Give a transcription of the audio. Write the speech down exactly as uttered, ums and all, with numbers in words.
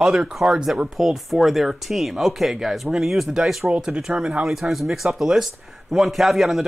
other cards that were pulled for their team. Okay, guys, we're gonna use the dice roll to determine how many times we mix up the list. The one caveat on the